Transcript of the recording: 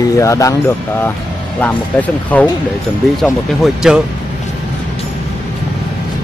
Thì đang được làm một cái sân khấu để chuẩn bị cho một cái hội chợ.